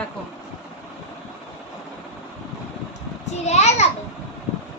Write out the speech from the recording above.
দেখো। ছিঁড়ে যাবে।